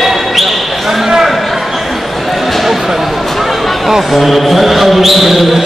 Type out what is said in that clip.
Oh.